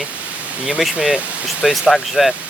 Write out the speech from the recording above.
I nie myślmy, że to jest tak, że